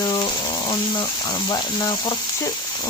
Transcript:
ഒന്ന് കുറച്ച്.